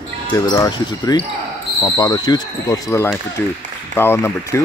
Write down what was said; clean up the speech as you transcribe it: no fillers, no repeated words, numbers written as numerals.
David R shoots a three. Juan Pablo shoots, goes to the line for two. Foul number 2.